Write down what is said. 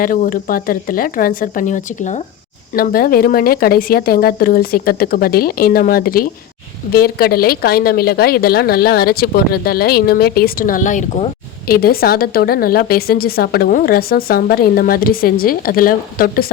வேறு ஒரு பாத்திரத்தில் ட்ரான்ஸ்ஃபர் பண்ணி வச்சுக்கலாம். நம்ம வெறுமனே கடைசியாக தேங்காய் துருவல் சேர்க்கறதுக்கு பதில் இந்த மாதிரி வேர்க்கடலை, காய்ந்த மிளகாய் இதெல்லாம் நல்லா அரைச்சி போடுறதால இன்னுமே டேஸ்ட்டு நல்லா இருக்கும். இது சாதத்தோடு நல்லா பிசைஞ்சு சாப்பிடுவோம். ரசம், சாம்பார் இந்த மாதிரி செஞ்சு அதில் தொட்டு.